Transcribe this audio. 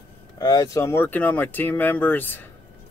Alright, so I'm working on my team members.